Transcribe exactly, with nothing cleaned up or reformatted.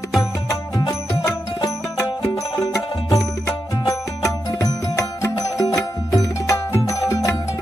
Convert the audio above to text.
(no speech)